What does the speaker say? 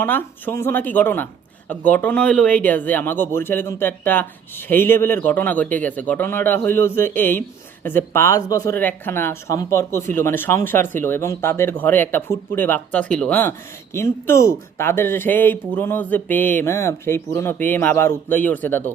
না শুনছো নাকি ঘটনা? ঘটনা হইলো এইটা যে আমাগো বরিশালে কিন্তু একটা সেই লেভেলের ঘটনা ঘটে গেছে। ঘটনাটা হইলো যে এই যে 5 বছরের একখানা সম্পর্ক ছিল, মানে সংসার ছিল, এবং তাদের ঘরে একটা ফুটফুটে বাচ্চা ছিল, হ্যাঁ। কিন্তু তাদের যে সেই পুরনো যে প্রেম, হ্যাঁ, সেই পুরনো প্রেম আবার উতলাই উঠছে দাদু।